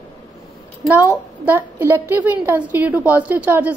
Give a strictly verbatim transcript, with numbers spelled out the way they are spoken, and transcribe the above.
Now the electric field intensity due to positive charges.